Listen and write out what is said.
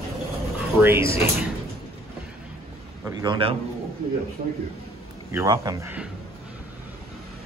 Crazy. Oh, you going down? Yes, thank you. You're welcome.